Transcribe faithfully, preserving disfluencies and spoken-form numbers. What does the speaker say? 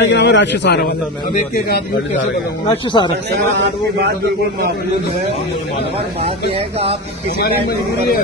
नाम है राष्ट्रीय सहारा वाला। अब एक एक आदमी कैसे बताऊंगा? राष्ट्रीय सहारा। वो बात बिल्कुल माकूल है और बात यह है कि आप हमारी मजबूरी है।